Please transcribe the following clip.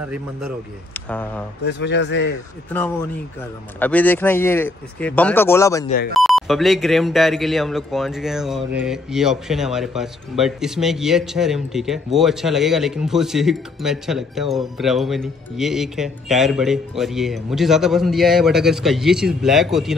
Rim अंदर हो गया। हाँ। तो इस वजह से इतना वो नहीं कर रहा मतलब। अभी देखना ये बम का गोला बन जाएगा। Public rim tyre के लिए हम लोग पहुंच गए हैं और ये ऑप्शन है हमारे पास, बट इसमें एक ये अच्छा है रिम, ठीक है वो अच्छा लगेगा, लेकिन वो सिविक में अच्छा लगता है और ब्रावो में नहीं। ये एक है टायर बड़े और ये है, मुझे ज़्यादा पसंद यह है, बट अगर इसका ये चीज़ ब्लैक होती ना।